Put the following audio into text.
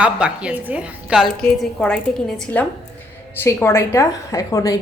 বাকি আছে। যে কালকে যে কড়াইটা কিনেছিলাম সেই কড়াইটা এখন এই